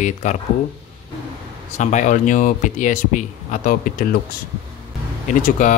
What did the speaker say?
Beat Karbu sampai all new Beat ESP atau Beat Deluxe. Ini juga